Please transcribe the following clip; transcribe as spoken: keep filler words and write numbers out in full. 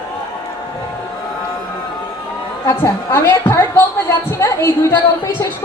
আচ্ছা, আমি আর থার্ড গল্পে যাচ্ছি না, এই দুইটা গল্পেই শেষ।